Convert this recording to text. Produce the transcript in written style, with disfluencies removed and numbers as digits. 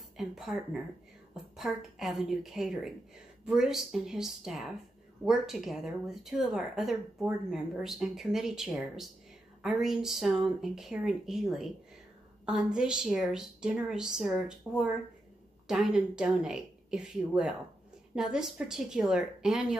And partner of Park Avenue Catering. Bruce and his staff worked together with two of our other board members and committee chairs, Irene Sohm and Karen Ely, on this year's Dinner is Served, or Dine and Donate, if you will. Now, this particular annual